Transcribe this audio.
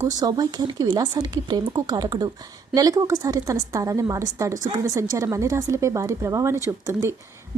సౌభాగ్యానికి, విలాసానికి, ప్రేమకు కారకుడు. నెలకు ఒకసారి తన స్థానాన్ని మారుస్తాడు. శుక్రుని సంచారం అన్ని రాశులపై భారీ ప్రభావాన్ని చూపుతుంది.